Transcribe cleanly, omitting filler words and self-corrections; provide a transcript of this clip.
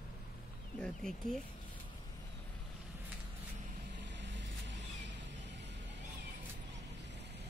तो देखिए।